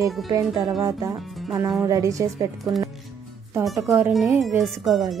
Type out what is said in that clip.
వేగిపోయిన తర్వాత మనం రెడీ చేసి పెట్టుకున్న తోటకూరని వేసుకోవాలి.